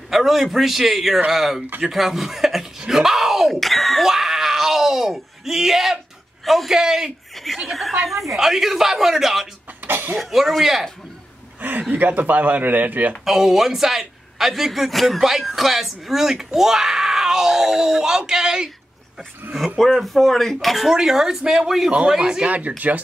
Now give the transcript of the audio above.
I really appreciate your compliment. Oh! Wow! Yep! Okay. You get the 500. Oh, you get the $500. What are we at? You got the 500, Andrea. Oh, one side. I think the bike class is really... Wow! Okay. We're at 40. Oh, 40 hertz, man. What are you, crazy? Oh my God, you're just